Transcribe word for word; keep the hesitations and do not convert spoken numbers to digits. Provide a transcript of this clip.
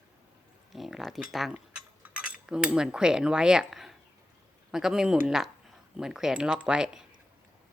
นี่เวลาติดตั้ง ก็เหมือนแขวนไว้อะ มันก็ไม่หมุนละ เหมือนแขวนล็อกไว้